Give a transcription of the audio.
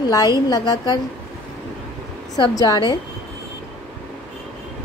Line लगाकर सब जा रहे हैं।